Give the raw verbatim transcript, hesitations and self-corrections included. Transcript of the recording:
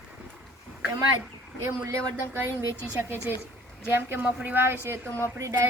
એમાં જ એ મૂલ્યવર્ધન કરીને વેચી શકે છે. જેમ કે મગફળી વાવે છે તો મગફળી ડાયરેક્ટ.